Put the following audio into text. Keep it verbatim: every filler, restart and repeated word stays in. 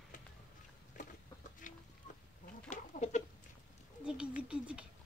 Ziggy, ziggy, ziggy.